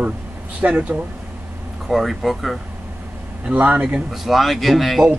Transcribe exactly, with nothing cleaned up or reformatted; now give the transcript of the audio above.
Senator. Cory Booker. And Lonegan. Was Lonegan a... Both.